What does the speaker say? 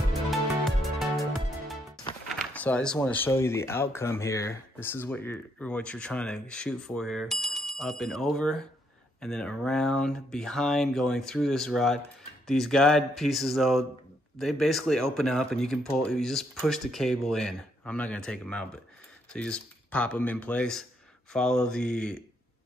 So I just want to show you the outcome here. This is what you're trying to shoot for here. Up and over, and then around, behind, going through this rod. These guide pieces though, they basically open up and you can pull, you just push the cable in. I'm not gonna take them out, but so you just pop them in place, follow the